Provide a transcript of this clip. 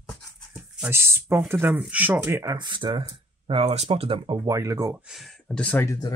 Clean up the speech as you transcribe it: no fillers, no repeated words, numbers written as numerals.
I spotted them shortly after, well, I spotted them a while ago and decided that